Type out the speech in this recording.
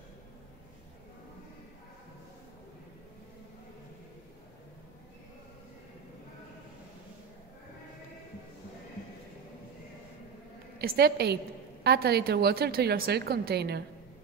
Step 8. Add a little water to your cell container.